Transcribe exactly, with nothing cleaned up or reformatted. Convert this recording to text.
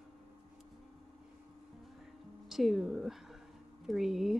Two, three.